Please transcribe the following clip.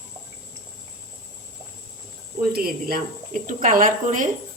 উল্টিয়ে দিলাম একটু কালার করে।